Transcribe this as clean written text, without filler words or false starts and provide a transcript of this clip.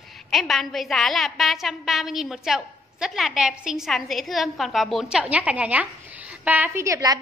Em bán với giá là 330.000 một chậu. Rất là đẹp, xinh xắn, dễ thương. Còn có 4 chậu nhá cả nhà nhá. Và phi điệp lá.